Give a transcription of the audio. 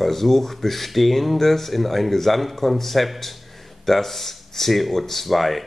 Versuch, Bestehendes in ein Gesamtkonzept, das CO2